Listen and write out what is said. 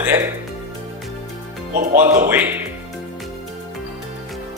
That, put on the weight.